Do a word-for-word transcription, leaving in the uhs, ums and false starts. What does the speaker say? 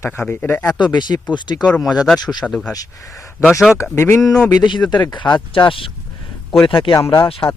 খাবে। এটা এত বেশি পুষ্টিকর, মজাদার, সুস্বাদু ঘাস। দর্শক, বিভিন্ন বিদেশি জাতের ঘাস চাষ করে থাকি আমরা।